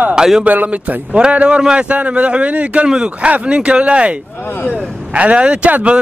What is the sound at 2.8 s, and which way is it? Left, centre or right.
Speech, centre.